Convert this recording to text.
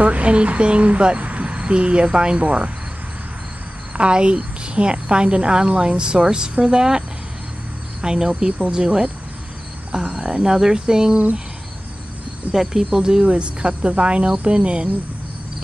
Hurt anything but the vine borer. I can't find an online source for that. I know people do it. Another thing that people do is cut the vine open and